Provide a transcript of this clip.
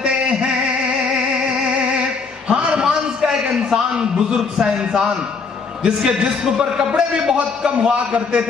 हैं। हाड़ मांस का एक इंसान, बुजुर्ग सा इंसान, जिसके जिस्म पर कपड़े भी बहुत कम हुआ करते।